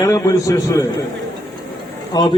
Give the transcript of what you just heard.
Police സ്റ്റേഷനിലെ.